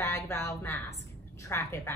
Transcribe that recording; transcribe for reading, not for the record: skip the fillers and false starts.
Bag valve mask, track it back.